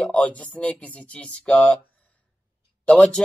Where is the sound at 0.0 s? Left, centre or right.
Left.